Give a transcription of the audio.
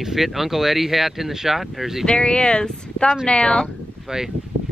You fit Uncle Eddie hat in the shot? Or is he There he is. Thumbnail. If I